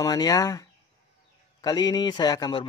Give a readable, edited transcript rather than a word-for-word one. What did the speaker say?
Mania, kali ini saya akan